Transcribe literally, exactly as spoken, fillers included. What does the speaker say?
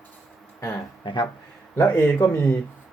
อ่านะครับ แล้ว A ก็มี